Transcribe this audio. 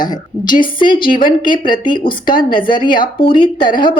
है, जिससे जीवन के प्रति उसका नजरिया पूरी तरह।